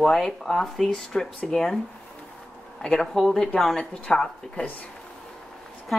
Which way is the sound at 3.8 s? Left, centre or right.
Centre.